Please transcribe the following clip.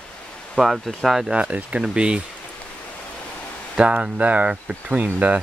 But I've decided that it's going to be down there between the